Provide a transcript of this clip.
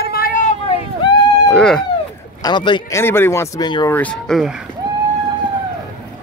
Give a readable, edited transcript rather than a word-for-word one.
My ovaries. Ugh. I don't think anybody wants to be in your ovaries. Ugh.